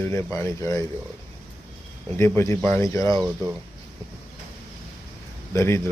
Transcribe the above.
પાણી ચડાવી દેવાનું અને તે પછી પાણી ચડાવો તો દરિદ્ર.